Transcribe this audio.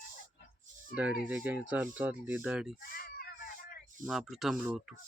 दाढी त्याच्या चालू चालली दाढी, मग आपलं थांबलो होतो.